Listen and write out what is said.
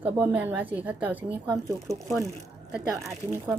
ก็บ่แม่นว่าสิเขาเจ้าสิมีความสุขทุกคน เขาเจ้าอาจสิมีความ